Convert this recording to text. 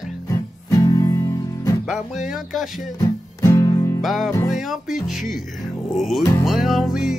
Ba mwen an kaché, ba mwen an pitji, wout mwen anvi.